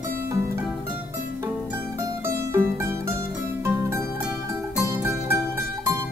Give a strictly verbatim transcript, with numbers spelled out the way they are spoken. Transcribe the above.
(no speech)